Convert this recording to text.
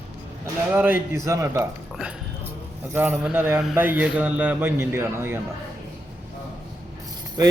നല്ല വെറൈറ്റീസാണ് കേട്ടോ. കാണുമ്പോൾ തന്നെ അറിയാം, ഡൈയൊക്കെ നല്ല ഭംഗിയുണ്ട് കാണാൻ. നോക്കിയാണ്ട.